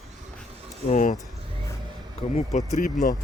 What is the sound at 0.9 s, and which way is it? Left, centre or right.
Speech, left.